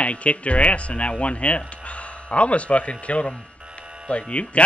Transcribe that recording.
I kicked her ass in that one hit. I almost fucking killed him. Like, You